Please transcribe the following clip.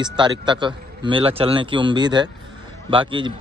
20 तारीख तक मेला चलने की उम्मीद है। बाकी।